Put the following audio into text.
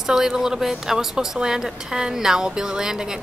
Delayed a little bit. I was supposed to land at 10. Now we'll be landing at